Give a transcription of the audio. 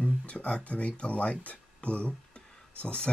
To activate the light blue. So